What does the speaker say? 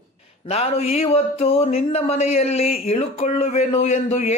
ನಾನು ಈ ಹೊತ್ತು ನಿನ್ನ ಮನೆಯಲ್ಲಿ ಇಳುಕೊಳ್ಳುವೆನು ಎಂದು.